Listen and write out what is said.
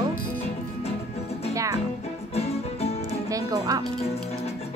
Down. And then go up.